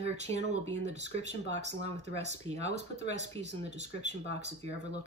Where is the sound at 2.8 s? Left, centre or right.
Left.